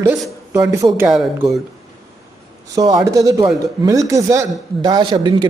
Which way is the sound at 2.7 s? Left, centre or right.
Centre.